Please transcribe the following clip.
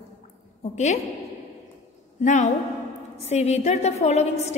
Okay, now say whether the following.